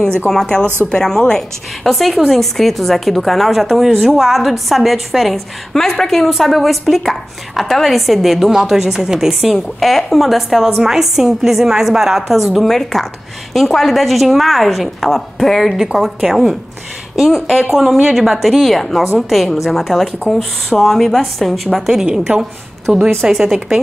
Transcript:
Com uma tela Super AMOLED. Eu sei que os inscritos aqui do canal já estão enjoados de saber a diferença, mas para quem não sabe eu vou explicar. A tela LCD do Moto G75 é uma das telas mais simples e mais baratas do mercado. Em qualidade de imagem, ela perde qualquer um. Em economia de bateria, nós não temos, é uma tela que consome bastante bateria. Então, tudo isso aí você tem que pensar.